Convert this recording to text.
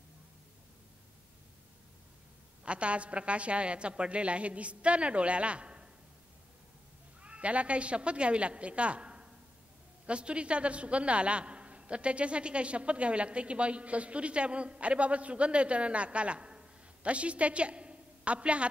आता आज प्रकाश याचा पडलेला आहे, हे दिसतं ना डोळ्याला, त्याला काही शपथ घ्यावी लागते का? कस्तुरीचा जर सुगंध आला तर त्याच्यासाठी काही शपथ घ्यावी लागते की बाई कस्तुरीचा आहे म्हणून? अरे बाबा, सुगंध येतो ना नाकाला. तशीच त्याची आपल्या हात.